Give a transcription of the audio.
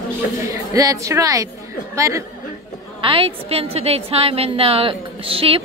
That's right. But I spent today time in the ship.